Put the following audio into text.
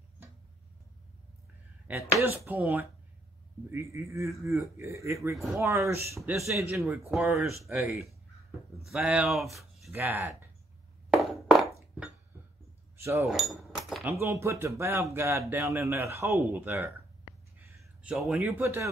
At this point, it requires, this engine requires a valve guide. So I'm going to put the valve guide down in that hole there. So when you put that